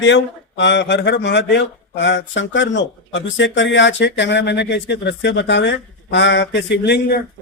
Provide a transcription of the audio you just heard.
દેવ હર હર મહાદેવ શંકરનો અભિષેક કરી રહ્યા છે. કેમેરામેનને કહીશ કે દ્રશ્ય બતાવે કે શિવલિંગ.